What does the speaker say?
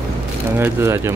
看看这台。